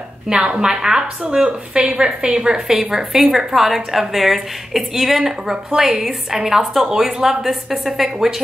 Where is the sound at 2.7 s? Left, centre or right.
Centre.